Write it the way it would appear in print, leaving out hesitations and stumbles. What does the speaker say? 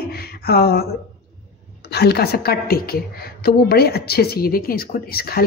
हल्का सा कट दे के, तो वो बड़े अच्छे से, ये देखें इसको इस।